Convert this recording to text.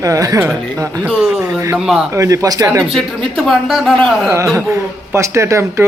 Actually ಒಂದು ನಮ್ಮ ಒಂಜಿ first Sandeep ಶೆಟ್ರ್ ಮಿತ್ತು ಬಾಂಡ ನನ್ನ ದುಂಬು. First attempt.